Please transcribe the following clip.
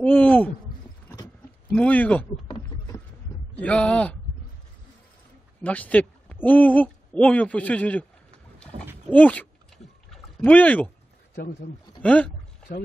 오, 뭐 이거? 야, 낚싯대. 오, 오, 이거 저. 오, 뭐야 이거? 장어. 에?